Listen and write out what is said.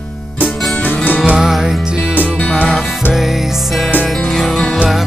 You lied to my face and you left.